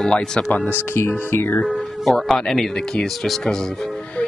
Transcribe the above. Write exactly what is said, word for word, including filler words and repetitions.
Lights up on this key here, or on any of the keys, just because of.